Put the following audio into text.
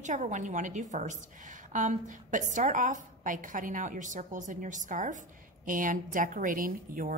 Whichever one you want to do first. But start off by cutting out your circles in your scarf and decorating your